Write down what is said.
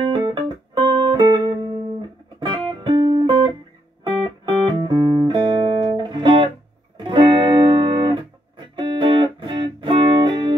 (no speech)